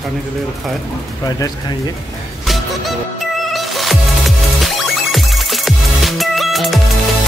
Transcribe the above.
खाने के लिए रखा है, फ्राइड राइस खाएंगे।